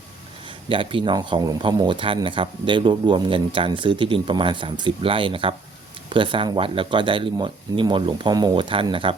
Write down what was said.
ญาติพี่น้องของหลวงพ่อโมท่านนะครับ ได้รวบรวมเงินการซื้อที่ดินประมาณ 30 ไร่นะครับ เพื่อสร้างวัดแล้วก็ได้นิมนต์หลวงพ่อโมท่านนะครับ